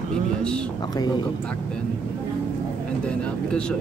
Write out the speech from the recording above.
BBS. Okay. Broke up back then. And then because